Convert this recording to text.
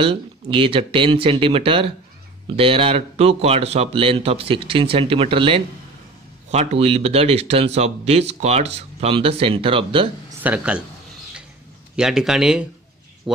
Is 10 centimeter. There are two chords of length of 16 centimeter length. What will be the distance of these chords from the center of the circle? या ठिकाणी.